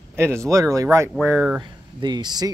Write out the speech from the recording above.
It is literally right where the seat